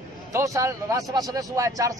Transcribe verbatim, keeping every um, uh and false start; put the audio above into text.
दो साल राज्यसभा सदस्य हुआ है, चार।